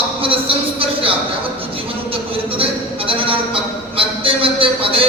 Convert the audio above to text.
ಆತ್ಮದ ಸಂಸ್ಪರ್ಶ ಯಾವತ್ತೂ ಜೀವನೋದ್ದಕ್ಕೂ ಇರ್ತದೆ. ಅದನ್ನು ನಾನು ಮತ್ತೆ ಮತ್ತೆ ಪದೇ.